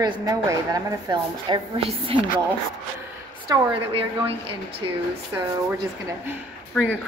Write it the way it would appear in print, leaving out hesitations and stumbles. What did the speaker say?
There is no way that I'm going to film every single store that we are going into, so we're just going to bring a